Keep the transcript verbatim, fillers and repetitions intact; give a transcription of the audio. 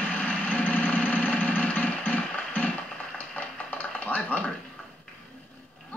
Five hundred.